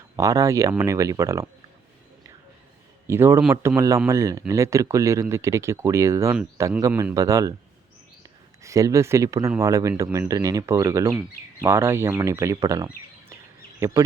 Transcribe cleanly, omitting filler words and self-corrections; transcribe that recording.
வாராகி அம்மனை வழிபடலாம். இதோடு மட்டுமல்லாமல் நிலத்திற்குள் இருந்து கிடைக்கக்கூடியதுதான் தங்கம் என்பதால் செல்வ செழிப்புடன் வாழ வேண்டும் என்று நினைப்பவர்களும் வாராகி அம்மனை வழிபடலாம். எப்படி?